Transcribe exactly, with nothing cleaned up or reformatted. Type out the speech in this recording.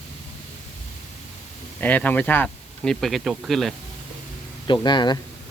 แอร์ธรรมชาติ นี่เปิดกระจกขึ้นเลย กระจกหน้านะ